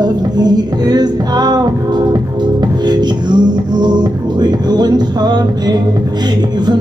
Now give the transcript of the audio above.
Me is down. You enchant me, even.